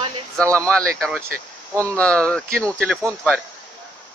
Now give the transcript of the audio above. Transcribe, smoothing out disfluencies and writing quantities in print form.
Заломали, короче. Он кинул телефон, тварь.